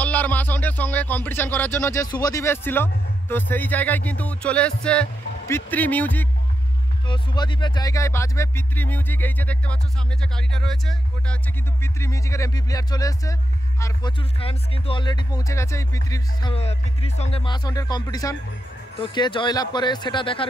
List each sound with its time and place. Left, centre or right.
0.0 s speech: centre
7.1 s speech: centre